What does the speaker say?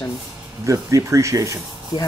The appreciation.